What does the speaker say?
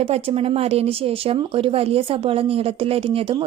പച്ചമണം മാറിയതിന് ശേഷം ഒരു വലിയ സബോള നീളത്തിലരിഞ്ഞതും